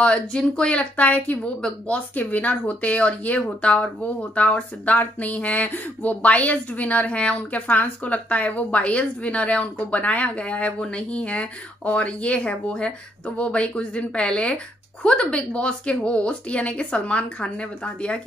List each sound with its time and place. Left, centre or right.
0.0 s speech: centre